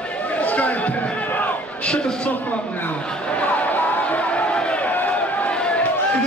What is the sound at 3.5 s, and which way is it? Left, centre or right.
Music, left.